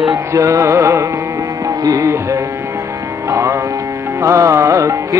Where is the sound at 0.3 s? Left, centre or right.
Right.